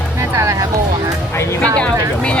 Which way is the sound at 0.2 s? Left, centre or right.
Right.